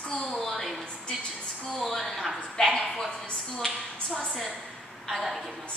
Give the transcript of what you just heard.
School, they was ditching school, and I was back and forth to school. So I said, I got to get my